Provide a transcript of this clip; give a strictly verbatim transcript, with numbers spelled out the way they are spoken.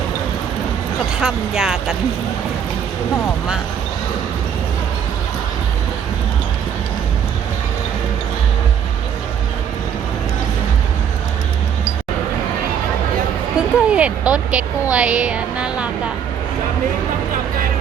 เขาทำยากัน หอมอ่ะ เพิ่งเคยเห็นต้นเก๊กฮวยอะน่ารักอ่ะ